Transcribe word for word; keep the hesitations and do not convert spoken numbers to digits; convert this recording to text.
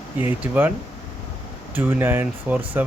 Eight one two nine four seven.